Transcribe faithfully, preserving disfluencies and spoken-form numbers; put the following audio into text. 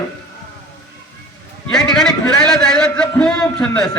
या ठिकाणी फिरायला जायला तिचा खूप छंद असायचा.